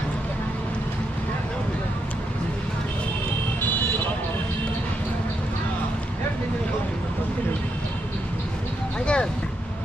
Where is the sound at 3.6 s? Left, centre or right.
Left.